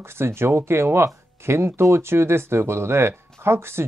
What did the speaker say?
種条件は検討中ですということで、各種